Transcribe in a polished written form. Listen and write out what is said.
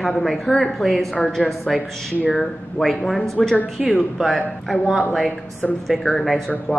Have in my current place are just like sheer white ones, which are cute, but I want like some thicker, nicer quality.